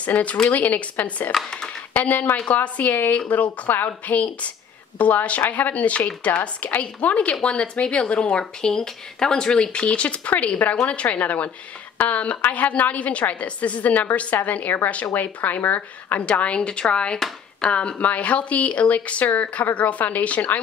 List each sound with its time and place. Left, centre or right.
0.0 s speech: left